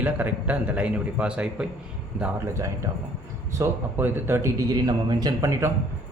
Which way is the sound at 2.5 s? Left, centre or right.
Right.